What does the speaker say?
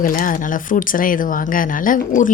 அதனால் ஃப்ரூட்ஸ் எல்லாம் எதுவும் வாங்காதனால ஊரில்.